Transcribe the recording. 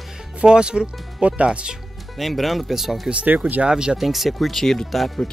Fósforo, potássio. Lembrando, pessoal, que o esterco de ave já tem que ser curtido, tá? Porque